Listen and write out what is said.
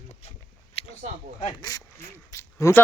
Hunza.